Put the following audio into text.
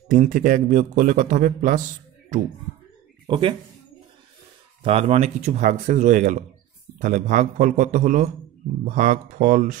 3 থেকে 1 বিয়োগ করলে কত হবে? +2। ওকে, তার মানে কিছু ভাগশেষ রয়ে গেল। তাহলে ভাগফল কত হলো? ভাগফল।